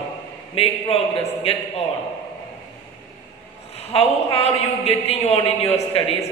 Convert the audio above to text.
Make progress, get on. How are you getting on in your studies?